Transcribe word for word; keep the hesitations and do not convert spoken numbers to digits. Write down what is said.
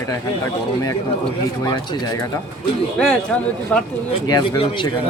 এটা এখানটা গরমে একদম পুরো হিট হয়ে যাচ্ছে জায়গাটা, গ্যাস বেরোচ্ছে এখানে।